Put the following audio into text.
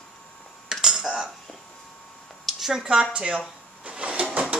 Shrimp cocktail.